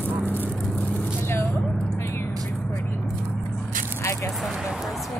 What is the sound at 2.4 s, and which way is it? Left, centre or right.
Vehicle, centre.